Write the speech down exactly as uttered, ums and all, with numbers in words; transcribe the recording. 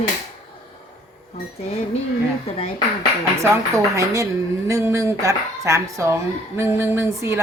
ของเจ๊มีมีตัวใดเพิ่มเติม อันสองตัวให้เน้นหนึ่งหนึ่งกับสามสองหนึ่งหนึ่งหนึ่งสี่。